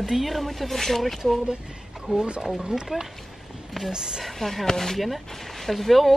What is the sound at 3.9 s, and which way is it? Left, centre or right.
Speech, right.